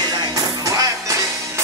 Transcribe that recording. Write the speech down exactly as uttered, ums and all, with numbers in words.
Like,